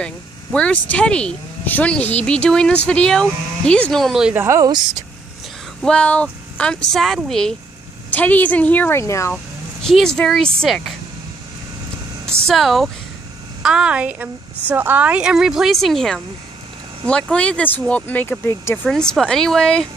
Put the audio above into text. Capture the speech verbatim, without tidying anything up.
Where's Teddy? Shouldn't he be doing this video? He's normally the host. Well, um, sadly, Teddy isn't here right now. He is very sick. So, I am, so I am replacing him. Luckily, this won't make a big difference, but anyway,